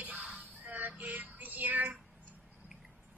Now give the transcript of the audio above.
In here.